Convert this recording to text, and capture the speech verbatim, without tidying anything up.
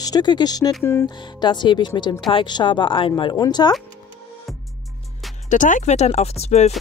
Stücke geschnitten. Das hebe ich mit dem Teigschaber einmal unter. Der Teig wird dann auf zwölf